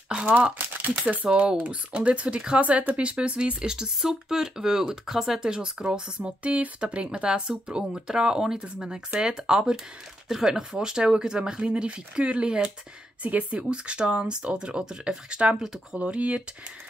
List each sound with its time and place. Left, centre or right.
0.7 s speech: right
1.2 s speech: right
13.2 s speech: right